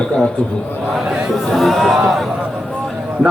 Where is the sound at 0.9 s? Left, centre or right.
Centre.